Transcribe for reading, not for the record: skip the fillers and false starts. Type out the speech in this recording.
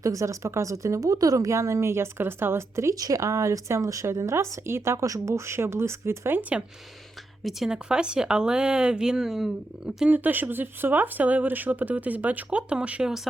Їх зараз показувати не буду. Рум'янами я скористалась тричі, а олівцем лише один раз. І також був ще блиск від Fenty, відтінок Fussy, але він не то щоб зіпсувався, але я вирішила подивитись batch-код, тому що я його